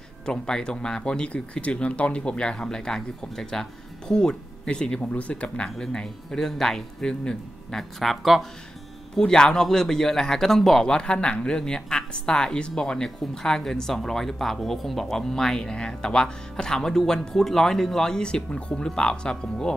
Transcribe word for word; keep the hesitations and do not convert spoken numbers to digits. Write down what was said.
ตรงไปตรงมา เพราะนี่คือคือจุดเริ่มต้นที่ผมอยากทำรายการคือผมอยากจะพูดในสิ่งที่ผมรู้สึกกับหนังเรื่องไหนเรื่องใดเรื่องหนึ่งนะครับ ก็ พูดยาวนอกเรื่องไปเยอะแล้วฮะ ก็ต้องบอกว่าถ้าหนังเรื่องนี้ A Star Is Born เนี่ยคุ้มค่าเงิน สองร้อย หรือเปล่า ผมก็คงบอกว่าไม่นะฮะ แต่ว่าถ้าถามว่าดูวันพุธร้อยหนึ่งร้อยยี่สิบมันคุ้มหรือเปล่าสำหรับผมก็บอก